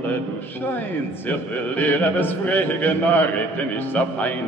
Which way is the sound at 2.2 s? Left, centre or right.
Left.